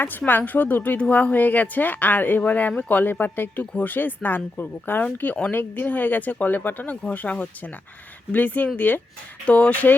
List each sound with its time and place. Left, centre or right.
0.0 s speech: left